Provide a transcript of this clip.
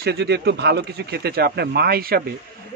সে যদি একটু ভালো কিছু খেতে চায়, আপনার মা হিসাবে।